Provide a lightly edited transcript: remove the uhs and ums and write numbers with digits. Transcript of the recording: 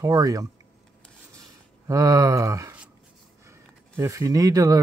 If you need to